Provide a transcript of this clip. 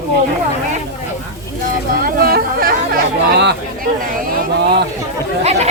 บ่